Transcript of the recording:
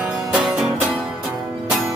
(no speech)